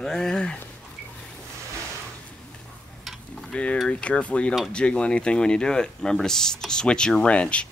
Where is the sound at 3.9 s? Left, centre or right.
Centre.